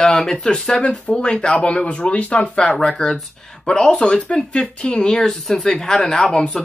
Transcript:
It's their seventh full-length album. It was released on Fat Records, but also it's been 15 years since they've had an album, so.